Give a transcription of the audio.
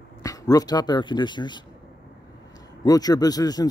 Rooftop air conditioners. Wheelchair positions.